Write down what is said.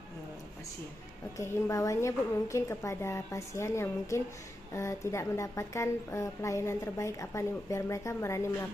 pasien. Oke, himbauannya Bu mungkin kepada pasien yang mungkin tidak mendapatkan pelayanan terbaik apa nih Bu, biar mereka berani.